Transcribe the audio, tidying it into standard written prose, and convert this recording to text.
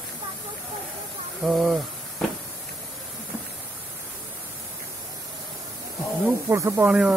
हाँ, इतने ऊपर से पानी आ।